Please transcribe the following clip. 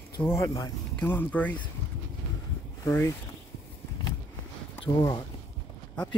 It's all right, mate. Come on, breathe. Breathe. It's all right. Up you.